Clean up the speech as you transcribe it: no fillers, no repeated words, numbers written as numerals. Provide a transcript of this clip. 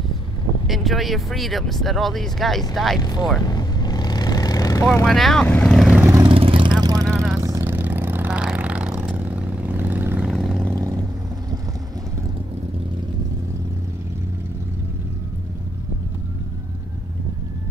Enjoy your freedoms that all these guys died for. Pour one out and have one on us. Bye.